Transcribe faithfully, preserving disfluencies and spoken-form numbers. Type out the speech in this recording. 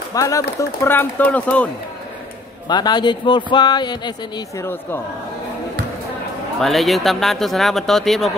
បាទ លើបន្ទុកប្រាំទល់នឹងសូន្យ បាទ ដើរនិយាយឈ្មោះ five and S N E zero score។ បាទ ឥឡូវយើងតាមដានទស្សនាបន្តទៀតបង។